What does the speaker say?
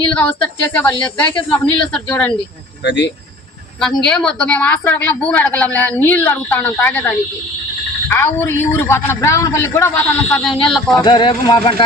నీళ్ళుగా వస్తే చేసేవాళ్ళు లేదు. దయచేసి మాకు నీళ్ళు వస్తారు చూడండి. అది మాకు ఇంకేం వద్దు, మేము ఆస్తులు అడగలేం, భూమి అడగలేం, నీళ్లు అడుగుతున్నాం తాగేదానికి. ఆ ఊరు ఈ ఊరు పోతున్నాం, బ్రాహ్మణపల్లికి కూడా పోతున్నాం సార్ మేము నీళ్ళకు. రేపు మా పంట.